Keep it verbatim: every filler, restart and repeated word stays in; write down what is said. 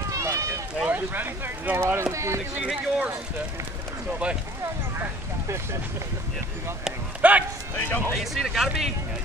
Hey, is it all right? Make sure you hit yours. Let's go, back. Back! There you go. Hey, you see it? Gotta be.